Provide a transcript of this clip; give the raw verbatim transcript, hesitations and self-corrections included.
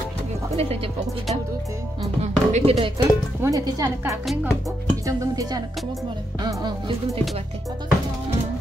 이거 꺼내서 이제 먹읍시다. 넣어도 돼. 응, 응. 몇 개 더 할까? 그만해도 되지 않을까? 아까 한 거 같고? 이 정도면 되지 않을까? 그만 그만해. 어, 어. 이 정도면 될 것 같아. 받아주세요. 응.